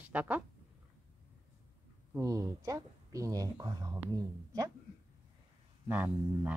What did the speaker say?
したか？みーちゃん、美猫のみーちゃん。まんま。